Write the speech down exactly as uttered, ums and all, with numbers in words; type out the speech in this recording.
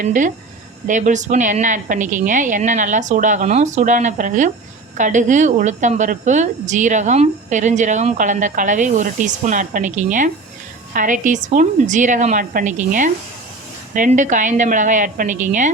ரெண்டு table spoon எண்ணெய் add பண்ணிக்கிங்க. எண்ணெய் நல்லா சூடாகணும். சூடான பிறகு கடுகு, உளுத்தம்பருப்பு, ஜீரகம், பெருஞ்சீரகம் கலந்த கலவை ஒரு டீஸ்பூன் ஆட் பண்ணிக்கிங்க. அரை டீஸ்பூன் ஜீரகம் ஆட் பண்ணிக்கிங்க. ரெண்டு காய்ந்த மிளகாய் ஆட் பண்ணிக்கிங்க.